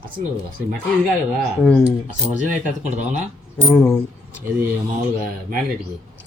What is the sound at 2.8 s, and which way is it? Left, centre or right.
Speech, right.